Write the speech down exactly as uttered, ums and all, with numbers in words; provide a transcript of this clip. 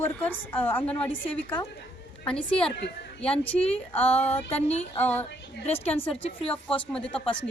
Workers, anganwadi सेविका आणि C R P यांची अ, त्यांनी ब्रेस्ट कॅन्सरची फ्री ऑफ कॉस्टमध्ये तपासणी.